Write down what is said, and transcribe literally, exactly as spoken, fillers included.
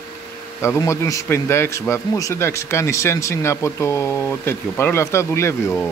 Θα δούμε ότι είναι στους πενήντα έξι βαθμούς, εντάξει, κάνει sensing από το τέτοιο. Παρ' όλα αυτά δουλεύει ο